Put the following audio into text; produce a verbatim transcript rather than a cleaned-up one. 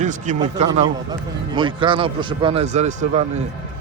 Mój kanał, mój kanał, proszę pana, jest zarejestrowany.